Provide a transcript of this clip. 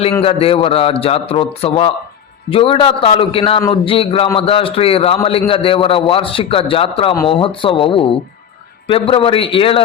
ಲಿಂಗ ದೇವರ ಜಾತ್ರೋತ್ಸವ. ಜೋಯಿಡಾ ತಾಲೂಕಿನ ನುಜ್ಜಿ ಗ್ರಾಮದ ಶ್ರೀ ರಾಮಲಿಂಗ ದೇವರ ವಾರ್ಷಿಕ ಜಾತ್ರಾ ಮಹೋತ್ಸವವು ಫೆಬ್ರವರಿ 7.